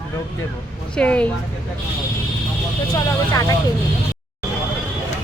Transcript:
সেই তো চলো আগে চাটা খেয়ে নিই।